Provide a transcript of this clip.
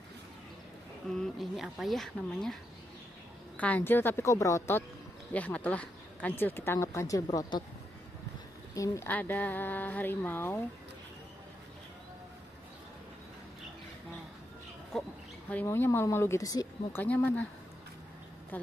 Ini apa ya namanya? Kancil tapi kok berotot. Ya nggak tahu lah. Kancil, kita anggap kancil berotot. Ini ada harimau. Nah, kok harimaunya malu-malu gitu sih? Mukanya mana? Kita